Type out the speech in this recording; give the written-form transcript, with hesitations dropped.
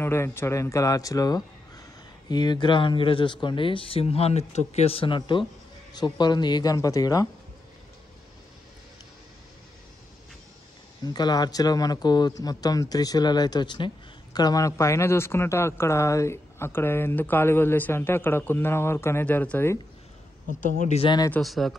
కూడా ఇచ్చాడు వెనకాల ఆర్చిలో. ఈ విగ్రహాన్ని కూడా చూసుకోండి, సింహాన్ని తొక్కేస్తున్నట్టు సూపర్ ఉంది ఈ గణపతి కూడా. వెనకాల ఆర్చిలో మనకు మొత్తం త్రిశూలాలు అయితే వచ్చినాయి. ఇక్కడ మనకు పైన చూసుకున్నట్టు అక్కడ ఎందుకు ఖాళీ వదిలేసారంటే అక్కడ కుందన వర్క్ అనేది జరుగుతుంది, మొత్తము డిజైన్ అయితే వస్తుంది.